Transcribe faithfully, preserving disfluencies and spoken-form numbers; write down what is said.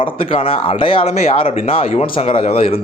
படத்துக்கான அடையாளமே யார் அப்படின்னா யுவன் சங்கர் ராஜா தான் இருந்து.